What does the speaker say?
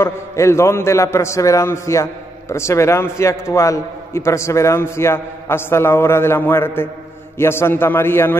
El don de la perseverancia, perseverancia actual y perseverancia hasta la hora de la muerte. Y a Santa María,